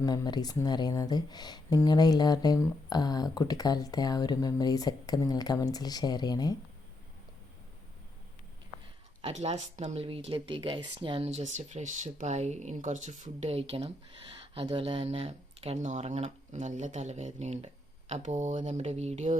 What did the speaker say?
Memories എന്ന് പറയുന്നത്. നിങ്ങളുടെ എല്ലാവരുടെയും കുട്ടിക്കാലത്തെ ആ ഒരു മെമ്മറീസൊക്കെ നിങ്ങൾ കമൻസിൽ ഷെയർ ചെയ്യണേ. അറ്റ് ലാസ്റ്റ് നമ്മൾ വീട്ടിലെത്തി ഗൈസ്. ഞാൻ ജസ്റ്റ് ഫ്രഷപ്പായി. ഇനി കുറച്ച് ഫുഡ് കഴിക്കണം, അതുപോലെ തന്നെ കിടന്നുറങ്ങണം. നല്ല തലവേദനയുണ്ട്. അപ്പോൾ നമ്മുടെ വീഡിയോ.